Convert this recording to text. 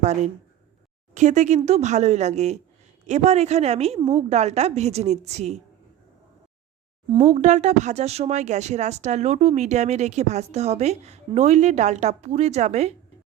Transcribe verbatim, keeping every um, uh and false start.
পারেন, খেতে কিন্তু ভালোই লাগে। এবার এখানে আমি মুগ ডালটা ভেজে নিচ্ছি। মুগ ডালটা ভাজার সময় গ্যাসের আঁচটা লো টু মিডিয়ামে রেখে ভাজতে হবে, নইলে ডালটা পুড়ে যাবে।